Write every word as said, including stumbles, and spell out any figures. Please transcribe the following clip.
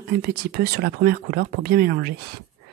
Un petit peu sur la première couleur pour bien mélanger.